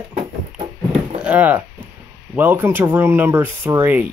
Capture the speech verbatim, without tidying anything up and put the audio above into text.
Uh, welcome to room number three.